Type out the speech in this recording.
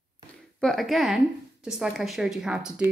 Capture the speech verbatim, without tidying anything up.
But again, just like I showed you how to do